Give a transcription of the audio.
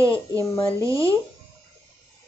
इमली।